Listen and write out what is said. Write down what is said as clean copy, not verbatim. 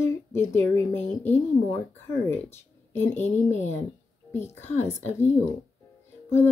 Did there remain any more courage in any man because of you. For the